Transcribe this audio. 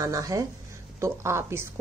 है तो आप इसको।